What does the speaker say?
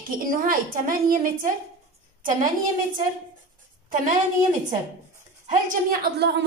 إنه هاي 8 متر، 8 متر، 8 متر. هل جميع أضلاعه؟